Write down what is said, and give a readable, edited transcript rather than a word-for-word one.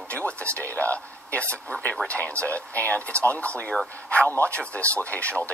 Do with this data if it retains it, and it's unclear how much of this locational data.